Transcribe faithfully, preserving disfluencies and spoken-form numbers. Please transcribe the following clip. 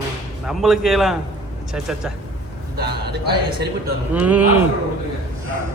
நம்மளுக்கு எல்லாம் சே சே சே. இந்த அடுக்கு சரிப்பட்டு வரும். ம்.